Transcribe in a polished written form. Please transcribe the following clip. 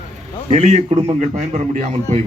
எளிய குடும்பங்கள் பயன்பெற முடியாமல் போய்.